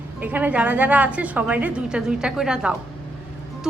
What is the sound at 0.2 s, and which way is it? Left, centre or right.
A woman's voice, centre.